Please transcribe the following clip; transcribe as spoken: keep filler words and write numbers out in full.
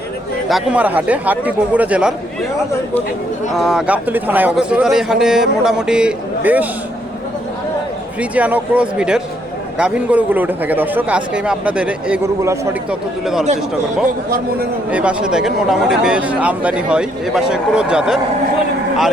ডাকুমারা হাটে। হাটটি বগুড়া জেলার আহ, গাবতলী থানায় অবস্থিত। আর এই হাটে মোটামুটি বেশ ফ্রিজিয়ান ও ক্রস ব্রিডের গাভীন গরুগুলো উঠে থাকে। দর্শক, আজকে আমি আপনাদের এই গরুগুলোর সঠিক তথ্য তুলে ধরার চেষ্টা করব। এই পাশে দেখেন মোটামুটি বেশ আমদানি হয়, এই পাশে ক্রস জাতের। আর।